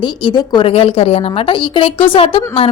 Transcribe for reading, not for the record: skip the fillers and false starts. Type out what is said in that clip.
ఇదే కూరగాయల కర్రీ అన్నమాట. ఇక్కడ ఎక్కువ శాతం మన